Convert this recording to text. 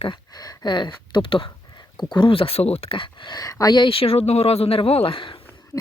Тобто кукуруза солодка. А я її ще жодного разу не рвала.